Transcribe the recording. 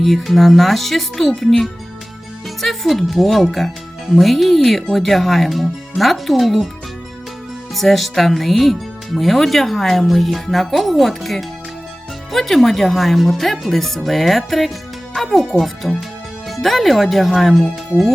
Їх на наші ступні. Це футболка. Ми її одягаємо на тулуб. Це штани, ми одягаємо їх на колготки. Потім одягаємо теплий светрик або кофту. Далі одягаємо.